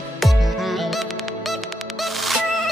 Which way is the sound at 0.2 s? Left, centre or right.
Centre.